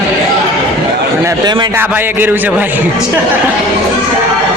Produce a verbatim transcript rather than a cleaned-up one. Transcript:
અને પેમેન્ટ આ ભાઈએ કર્યું છે ભાઈ.